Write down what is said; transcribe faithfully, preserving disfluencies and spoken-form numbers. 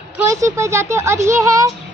थोड़े से ऊपर जाते हैं और ये है।